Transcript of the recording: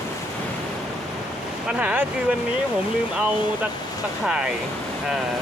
ปัญหาคือวันนี้ผมลืมเอาตะข่าย